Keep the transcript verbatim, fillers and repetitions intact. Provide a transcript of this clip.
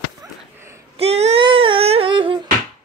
Do.